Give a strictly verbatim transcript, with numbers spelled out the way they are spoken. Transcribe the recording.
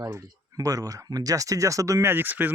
आणली. बरं बरं मग जास्तीत जास्त तुम्ही मॅजिक स्प्रे.